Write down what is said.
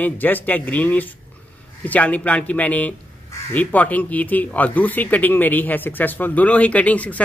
Just a green leaf की चांदनी plant की मैंने रिपॉटिंग की थी और दूसरी कटिंग मेरी है सक्सेसफुल। दोनों ही कटिंग।